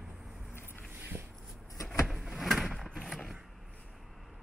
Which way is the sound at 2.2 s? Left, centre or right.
Centre.